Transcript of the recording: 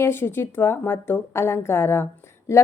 ಶುಚಿತ್ವ ಮತ್ತು ಅಲಂಕಾರ.